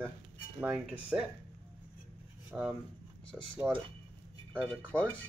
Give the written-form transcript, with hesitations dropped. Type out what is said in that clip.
The main cassette. So slide it over close.